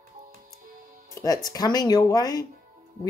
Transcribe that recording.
That's coming your way.